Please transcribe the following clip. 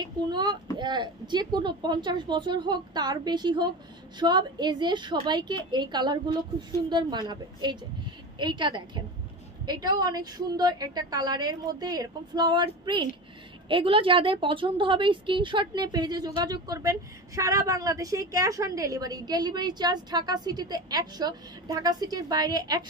কোনো যে কোনো 50 বছর হোক তার বেশি হোক, সব এজের সবাইকে এই কালারগুলো খুব সুন্দর মানাবে। এই যে এইটা দেখেন, এটাও অনেক সুন্দর একটা কালারের মধ্যে এরকম ফ্লাওয়ার প্রিন্ট। এগুলো যাদের পছন্দ হবে স্ক্রিনশট নিয়ে পেজে যোগাযোগ করবেন। সারা বাংলাদেশে cash on delivery, delivery charge Dhaka সিটিতে 100, ঢাকা সিটির বাইরে 100।